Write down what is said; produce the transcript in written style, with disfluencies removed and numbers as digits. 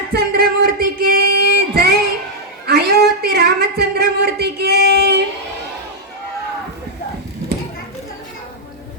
ராமச்சந்திரமூர்த்திக்கு Jai. Ayodhya ராமச்சந்திரமூர்த்திக்கு.